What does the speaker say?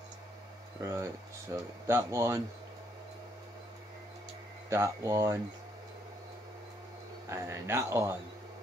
Right, so that one, that one, and that one.